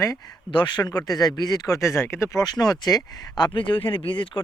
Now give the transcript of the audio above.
দর্শন করতে যায়, ভিজিট করতে যায়। কিন্তু প্রশ্ন হচ্ছে, আপনি যে ওইখানে ভিজিট করতে